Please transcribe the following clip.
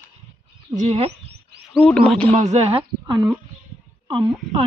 ये है फ्रूट माजा है।